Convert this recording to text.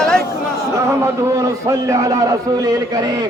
নাহমাদুহু ওয়া নুসাল্লি আলা রাসূলিল কারীম।